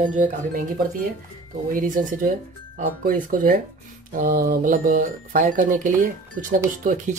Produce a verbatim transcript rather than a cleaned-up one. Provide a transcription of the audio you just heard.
जो है काफ़ी महंगी पड़ती है, तो वही रीज़न से जो है आपको इसको जो है मतलब फायर करने के लिए कुछ ना कुछ तो खींच।